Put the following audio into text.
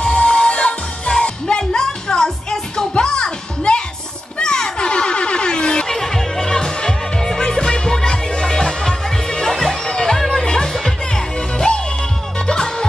Milagros Escobar Nespera! Sabay-sabay po natin siyang palakpakan, ladies and gentlemen. Everyone hands up in the air. Come on!